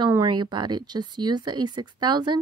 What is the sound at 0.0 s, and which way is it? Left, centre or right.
Speech, centre.